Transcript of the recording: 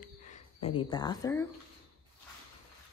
Maybe bathroom?